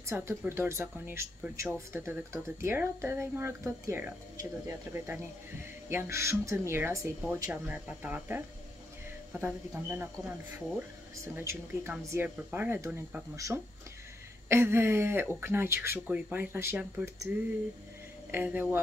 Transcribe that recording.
Atë përdor zakonisht për qoftet edhe këto të tjerat, edhe i mora këto të tjerat, që do t'ja tregoj tani. Janë shumë të mira, se i poqa me patate. Patatet i kam lënë akoma në furrë, se nga që nuk i kam zier përpara, e donin pak më shumë. Edhe u knaq kështu kur i pa, i thash janë për ty, edhe ua.